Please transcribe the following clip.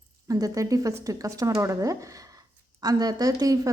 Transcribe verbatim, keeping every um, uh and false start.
அந்த thirty first கஸ்டமரோடது. அந்த thirty.